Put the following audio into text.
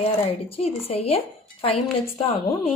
தயாராகிடுச்சு. இது செய்ய 5 மினிட்ஸ் தான் ஆகும்.